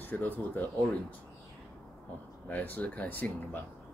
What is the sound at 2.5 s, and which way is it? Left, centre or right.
Speech, left.